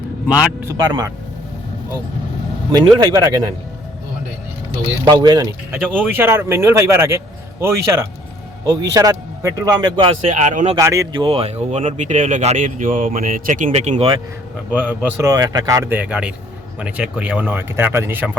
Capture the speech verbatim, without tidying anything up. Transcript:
Mart, super mart. ও manual fibre আগে নানি? বাউয়ে নানি। আচ্ছা, ও ইশারার ম্যানুয়াল ফাইবার আগে, ও ইশারা, ও ইশারা পেট্রোল পাম্প এগু আছে। আর অন্য গাড়ির জো হয়, ও অন্যর ভিতরে হলে গাড়ির জো মানে চেকিং বেকিং হয়, বছর একটা কার্ড দেয় গাড়ির, মানে চেক করিয়া অন্য কিতা একটা জিনিস।